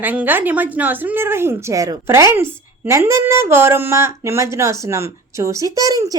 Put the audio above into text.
ఘనంగా నిమజ్జనోత్సవం నిర్వహించారు. ఫ్రెండ్స్, నందన్న గౌరమ్మ నిమజ్జనోత్సవం చూసి తరించారు.